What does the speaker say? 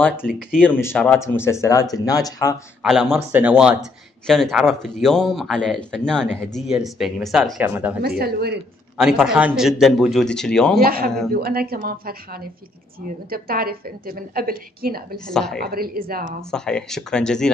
الكثير من شارات المسلسلات الناجحة على مر سنوات. خلينا نتعرف اليوم على الفنانة هدية السبيني. مساء الخير مدام هدية. مساء الورد. أنا فرحان جدا بوجودك اليوم. يا حبيبي، وأنا كمان فرحانة فيك كثير، وأنت بتعرف أنت من قبل حكينا قبل هلا عبر الإذاعة. صحيح، شكرا جزيلا.